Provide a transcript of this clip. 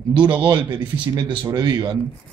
duro golpe, difícilmente sobrevivan.